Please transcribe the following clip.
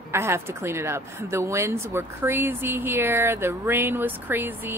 I have to clean it up. The winds were crazy here. The rain was crazy.